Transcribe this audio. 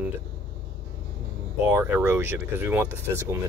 Bar Erosia, because we want the physical